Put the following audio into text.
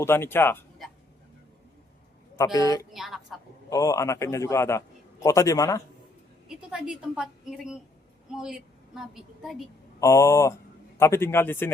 Udah nikah? Udah. Tapi Udah punya anak satu. Oh, anaknya juga ada. Kota di mana? Itu tadi tempat ngiring Maulid Nabi tadi. Oh, tapi tinggal di sini.